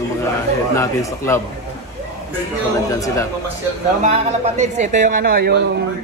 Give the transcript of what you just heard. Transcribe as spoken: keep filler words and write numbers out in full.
Mga head natin sa club. So, nandyan sila. So mga kalapatids, ito yung ano, yung.